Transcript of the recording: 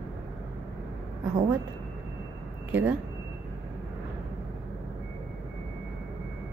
اهوت كده.